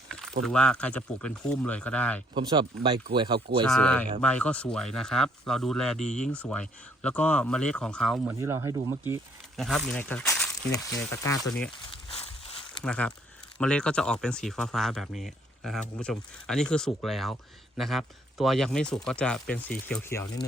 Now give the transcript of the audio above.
หรือว่าใครจะปลูกเป็นพุ่มเลยก็ได้ ผมชอบใบกล้วยเขากล้วยสวยครับ ใช่ใบก็สวยนะครับ เราดูแลดียิ่งสวย แล้วก็เมล็ดของเขาเหมือนที่เราให้ดูเมื่อกี้นะครับอยู่ในตะกร้าตัวนี้นะครับ เมล็ดก็จะออกเป็นสีฟ้าๆแบบนี้นะครับคุณผู้ชม อันนี้คือสุกแล้วนะครับ ตัวยังไม่สุกก็จะเป็นสีเขียวๆนิดนึง